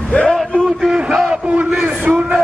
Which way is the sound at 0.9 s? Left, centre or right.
Centre.